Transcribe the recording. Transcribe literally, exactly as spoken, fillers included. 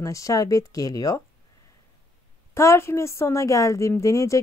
Şerbet geliyor. Tarifimin sonuna geldim. Deneyecek.